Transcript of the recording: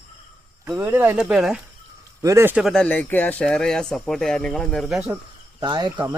Video അതിന്റെ പേര്. Video ഇഷ്ടപ്പെട്ടാൽ ലൈക്ക് ചെയ്യുക, ഷെയർ ചെയ്യുക, സപ്പോർട്ട് ചെയ്യുക. നിങ്ങളെ നിർദ്ദേശം താഴെ കമന്റ്.